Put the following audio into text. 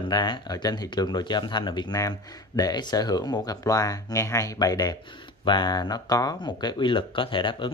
Ra ở trên thị trường đồ chơi âm thanh ở Việt Nam để sở hữu một cặp loa nghe hay, bày đẹp và nó có một cái uy lực có thể đáp ứng.